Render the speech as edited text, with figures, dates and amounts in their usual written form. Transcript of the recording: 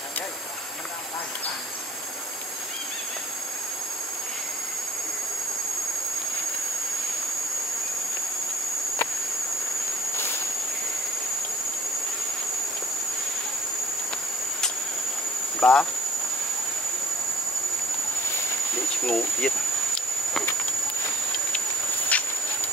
បាទនេះឈ្ងោកទៀត។